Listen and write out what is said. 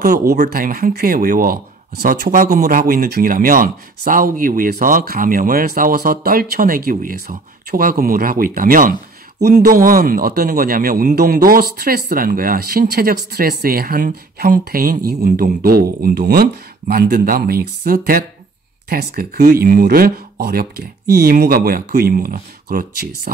Overtime 한 큐에 외워서 초과 근무를 하고 있는 중이라면, 싸우기 위해서, 감염을 싸워서 떨쳐내기 위해서 초과 근무를 하고 있다면 운동은 어떤 거냐면 운동도 스트레스라는 거야. 신체적 스트레스의 한 형태인 이 운동도, 운동은 만든다. makes that task, 그 임무를 어렵게. 이 임무가 뭐야? 그 임무는 그렇지.